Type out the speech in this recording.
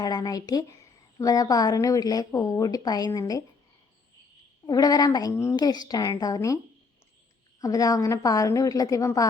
ചാടാനായിട്ട്. അപ്പോൾ അതാ പാറുവിന്റെ വീട്ടിലേക്ക് ഓടി പായുന്നുണ്ട്. ഇവിടെ വരാൻ ഭയങ്കര ഇഷ്ടമാണ് കേട്ടോ അവന്. അപ്പോൾ ഇതാ അങ്ങനെ പാറുവിന്റെ വീട്ടിലെത്തിയപ്പം.